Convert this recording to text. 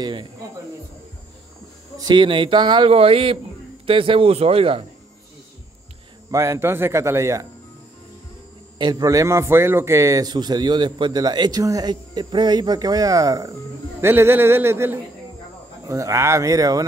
Si necesitan algo ahí, usted se buzo, oiga. Vaya, entonces, Cataleya, el problema fue lo que sucedió después de la... Hecho, prueba ahí para que vaya... Dele, dele, dele, dele. Ah, mire, una.